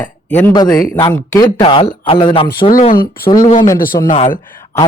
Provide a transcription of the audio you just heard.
என்பது நாம் கேட்டால் அல்லது நாம் சொல்லுவோம் என்று சொன்னால்.